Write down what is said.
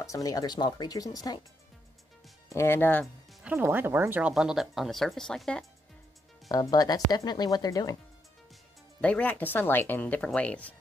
Some of the other small creatures in this tank. And I don't know why the worms are all bundled up on the surface like that, but that's definitely what they're doing. They react to sunlight in different ways.